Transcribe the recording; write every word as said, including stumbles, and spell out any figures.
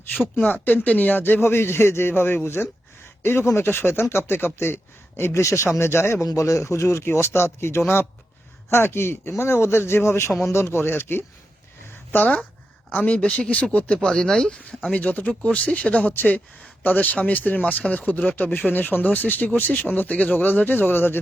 শুকনা টেনটেনিয়া, যেভাবেই যে যেভাবে বুঝেন, এইরকম একটা শয়তান কাঁপতে কাঁপতে ইবলিশের সামনে যায় এবং বলে, হুজুর কি ওস্তাদ কি জনাব, হ্যাঁ কি, মানে ওদের যেভাবে সম্বোধন করে আর কি। তারা, আমি বেশি কিছু করতে পারি নাই, আমি যতটুকু করছি সেটা হচ্ছে তাদের স্বামী স্ত্রীর মাঝখানে ক্ষুদ্র একটা বিষয় নিয়ে সন্দেহ সৃষ্টি করছি, সন্দেহ থেকে ঝগড়াঝাটি, ঝগড়াঝাটি।